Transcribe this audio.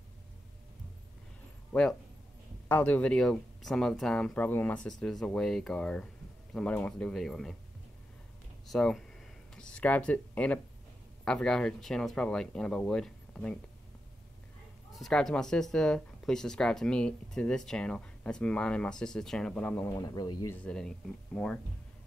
Well, I'll do a video some other time, probably when my sister's awake or somebody wants to do a video with me. So, subscribe to Anna. I forgot her channel. It's probably like Annabelle Wood, I think. Subscribe to my sister. Please subscribe to me, to this channel. That's mine and my sister's channel, but I'm the only one that really uses it anymore.